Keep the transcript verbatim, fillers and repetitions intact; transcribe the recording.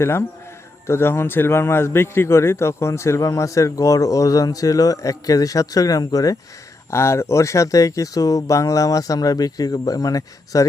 ছিলাম। তো যখন সিলভার মাছ বিক্রি করি তখন সিলভার মাছের গড় ওজন ছিল এক কেজি সাতশো গ্রাম করে। আর ওর সাথে কিছু বাংলা মাছ আমরা বিক্রি, মানে সরি।